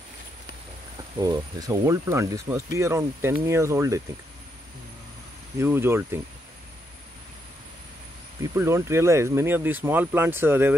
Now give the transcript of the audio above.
Oh, it's an old plant. This must be around 10 years old, I think. Huge old thing. People don't realize many of these small plants, they're